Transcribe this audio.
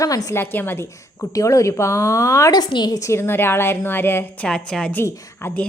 മനസ്സിലാക്കിയാൽ മതി. കുട്ടികൾ ഒരുപാട് സ്നേഹിച്ചിരുന്ന ഒരാളായിരുന്നു ആര്? ചാച്ചാജി. അദ്ദേഹം.